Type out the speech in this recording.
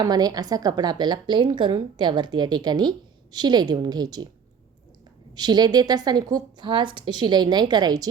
प्रमाणे असा कपडा आपल्याला प्लेन करून त्यावरती या ठिकाणी शिलाई देऊन घ्यायची. शिलाई देत असताना खूप फास्ट शिलाई नाही करायची.